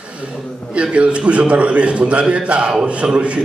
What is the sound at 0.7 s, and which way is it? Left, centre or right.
A man's voice, right.